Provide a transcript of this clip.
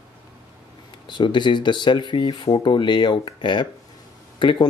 So this is the Selfie Photo Layout app. Click on